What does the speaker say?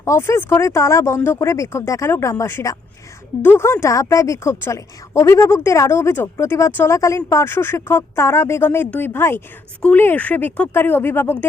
Office ঘরে তালা বন্ধ করে বিক্ষোভ দেখালো গ্রামবাসীরা। 2 ঘন্টা প্রায় বিক্ষোভ চলে। অভিভাবকদের আরও অভিযোগ, প্রতিবাদ চলাকালীন পার্শ্ব শিক্ষক তারা বেগমের দুই ভাই স্কুলে এসে বিক্ষোভকারী অভিভাবকদের